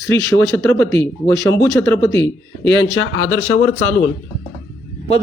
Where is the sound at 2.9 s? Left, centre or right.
Left.